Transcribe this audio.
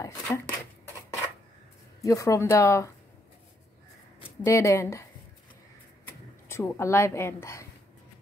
Life. Yeah? You're from the dead end to a live end.